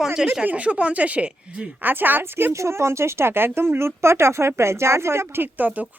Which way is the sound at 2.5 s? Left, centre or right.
Right.